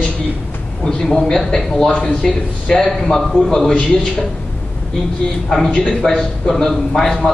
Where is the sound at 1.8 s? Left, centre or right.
Centre.